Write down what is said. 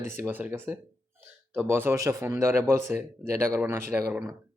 দিছি বসের কাছে। তো বস অবশ্য ফোন দেওয়ারে বলছে যে এটা করবো না সেটা করবো না।